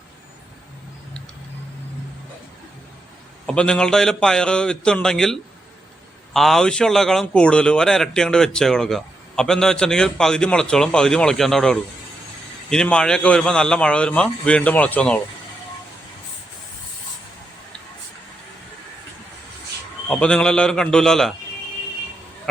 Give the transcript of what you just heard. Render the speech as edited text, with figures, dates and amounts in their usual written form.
അപ്പം നിങ്ങളുടെ കയ്യിൽ പയർ വിത്തുണ്ടെങ്കിൽ ആവശ്യമുള്ളേക്കാളും കൂടുതൽ ഒരരട്ടി അങ്ങോട്ട് വെച്ചേ കൊടുക്കുക. അപ്പോൾ എന്താ വെച്ചിട്ടുണ്ടെങ്കിൽ പകുതി മുളച്ചോളും, പകുതി മുളയ്ക്കാണ്ട് അവിടെ കൊടുക്കും. ഇനി മഴയൊക്കെ വരുമ്പോൾ, നല്ല മഴ വരുമ്പോൾ വീണ്ടും മുളച്ചു വന്നോളും. അപ്പോൾ നിങ്ങളെല്ലാവരും കണ്ടുല്ലോ അല്ലേ?